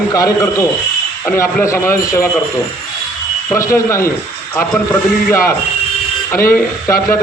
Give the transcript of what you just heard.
कार्य करतो आणि आपल्या समाजाची सेवा करतो. प्रश्नच नाही, आपण प्रतिनिधी आहात आणि त्यातल्या.